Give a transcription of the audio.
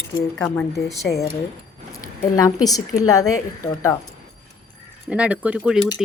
Comment, share എല്ലാം പിശുക്കില്ലാതെ ഇട്ടോട്ടോ. നടുക്കൊരു കുഴി കുത്തി.